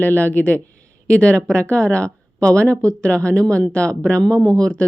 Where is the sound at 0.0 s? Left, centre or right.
Left.